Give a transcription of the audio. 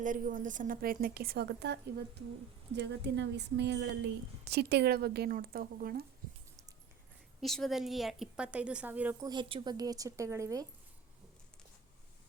ಎಲ್ಲರಿಗೂ ಒಂದು ಸಣ್ಣ ಪ್ರಯತ್ನಕ್ಕೆ ಸ್ವಾಗತ. ಇವತ್ತು ಜಗತ್ತಿನ ವಿಸ್ಮಯಗಳಲ್ಲಿ ಚಿಟ್ಟೆಗಳ ಬಗ್ಗೆ ನೋಡ್ತಾ ಹೋಗೋಣ. ವಿಶ್ವದಲ್ಲಿ 25,000ಕ್ಕೂ ಹೆಚ್ಚು ಬಗೆಯ ಚಿಟ್ಟೆಗಳಿವೆ.